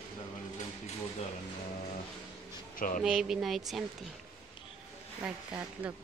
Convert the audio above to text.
That one is empty, go there and charge. Maybe no, it's empty. Like that, look.